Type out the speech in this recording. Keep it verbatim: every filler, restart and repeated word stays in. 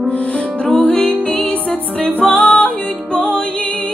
Другий місяць тривають бої.